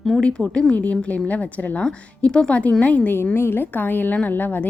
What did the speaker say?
மூடி போட்டு மீடியம் ஃப்ளேமில் வச்சிடலாம். இப்போ பார்த்திங்கன்னா இந்த எண்ணெயில் காயெல்லாம் நல்லா.